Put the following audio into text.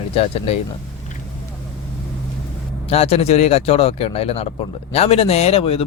മേടിച്ച അച്ഛന്റെ കയ്യിൽ നിന്ന്. ആ അച്ഛന് ചെറിയ കച്ചവടമൊക്കെ ഉണ്ട്, അതിൽ നടപ്പുണ്ട്. ഞാൻ പിന്നെ നേരെ പോയത്.